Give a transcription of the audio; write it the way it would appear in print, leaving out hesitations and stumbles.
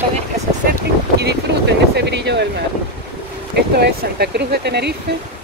Pedir que se acerquen y disfruten de ese brillo del mar. Esto es Santa Cruz de Tenerife.